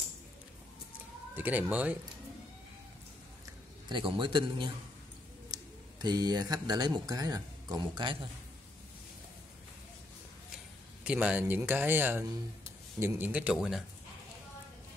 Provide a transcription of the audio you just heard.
Thì cái này mới, cái này còn mới tinh luôn nha. Thì khách đã lấy một cái rồi, còn một cái thôi. Khi mà những cái trụ này nè.